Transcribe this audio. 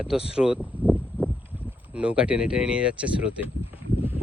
এত স্রোত, নৌকা টেনে টেনে নিয়ে যাচ্ছে স্রোতে।